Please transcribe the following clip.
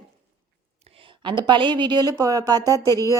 அந்த பழைய வீடியோவில் பார்த்தா தெரியும்.